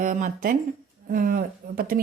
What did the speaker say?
മത്തൻ 10.